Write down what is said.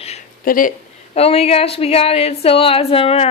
But it, oh my gosh, we got it. It's so awesome.